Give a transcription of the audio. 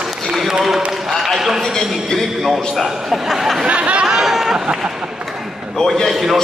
You know, I don't think any Greek knows that. Oh yeah, he knows.